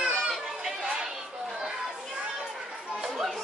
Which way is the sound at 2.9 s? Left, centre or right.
Centre.